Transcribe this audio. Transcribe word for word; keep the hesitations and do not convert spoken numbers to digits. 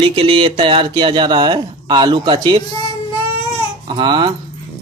के लिए तैयार किया जा रहा है आलू का चिप्स। हाँ।